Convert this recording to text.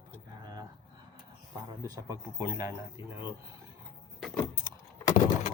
Para doon sa pagpupunla natin ng.